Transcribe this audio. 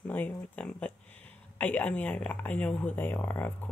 Familiar with them, but I mean, I know who they are, of course.